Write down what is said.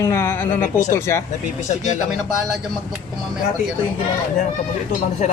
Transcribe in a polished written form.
Na ano, naputol siya. Sige, Napipisat niya lang. kami na bahala dyan magdukto mamaya. Dati ito yung ginawa niya. Tapos ito na sira.